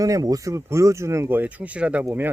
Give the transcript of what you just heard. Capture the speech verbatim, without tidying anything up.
모습을 보여주는 거에 충실하다 보면.